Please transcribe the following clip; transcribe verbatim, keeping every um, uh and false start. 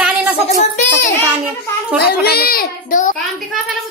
आने ना सबको, सबको उठाने, छोटा छोटा। काम दिखा पहले।